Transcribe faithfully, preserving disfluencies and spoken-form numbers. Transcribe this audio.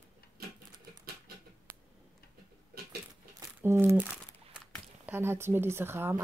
Dann hat sie mir diese Rahmen